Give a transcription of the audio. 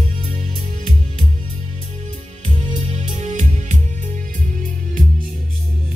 Cherish the love.